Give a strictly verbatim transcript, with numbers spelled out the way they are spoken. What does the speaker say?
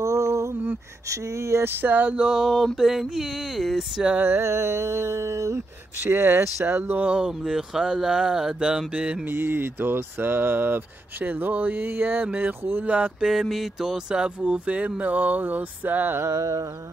שיהיה שלום בין ישראל, שיהיה שלום לכל אדם במידותיו, שלא יהיה מחולק במידותיו ובמעשיו.